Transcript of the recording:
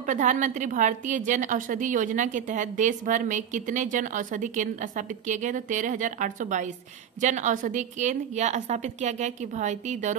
प्रधानमंत्री भारतीय जन औषधि योजना के तहत देश भर में कितने जन औषधि केंद्र स्थापित किए गए? तो 13,822 जन औषधि केंद्र या स्थापित किया गया। किफायती दरों।